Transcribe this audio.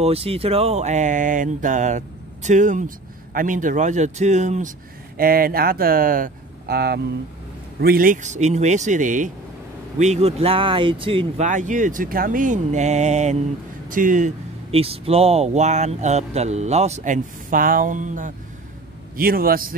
Citadel and the tombs, I mean the royal tombs and other relics in Huế City, we would like to invite you to come in and to explore one of the lost and found university.